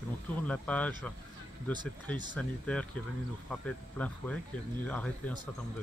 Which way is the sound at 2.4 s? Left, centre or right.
Centre.